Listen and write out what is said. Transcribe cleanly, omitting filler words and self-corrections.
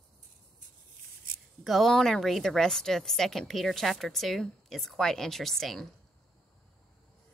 Go on and read the rest of 2 Peter chapter 2. It's quite interesting.